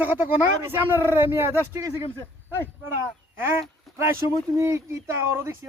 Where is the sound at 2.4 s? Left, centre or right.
Left.